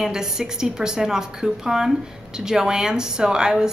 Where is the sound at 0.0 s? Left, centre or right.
Centre.